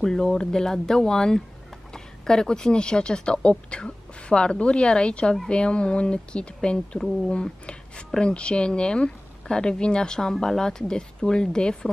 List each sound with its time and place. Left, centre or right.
0.0 s a woman's voice: centre